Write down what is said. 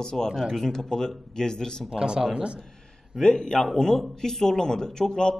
Vardır. Evet. Gözün kapalı gezdirirsin parmaklarını. Hafızası. Ve ya onu hiç zorlamadı. Çok rahat.